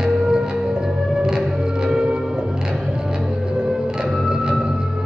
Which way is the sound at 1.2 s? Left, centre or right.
Centre.